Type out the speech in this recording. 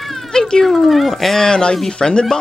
Thank you! And I befriended